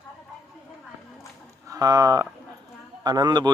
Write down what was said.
हा आनंद.